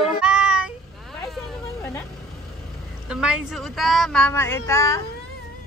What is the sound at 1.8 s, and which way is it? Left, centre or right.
Vehicle, centre.